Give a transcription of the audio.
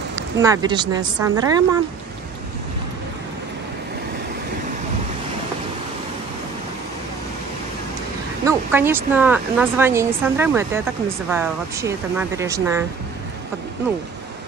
Набережная Сан-Ремо. Ну, конечно, название не Сан-Ремо, это я так называю. Вообще это набережная, ну,